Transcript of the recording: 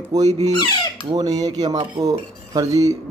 कोई भी वो नहीं है कि हम आपको फर्जी।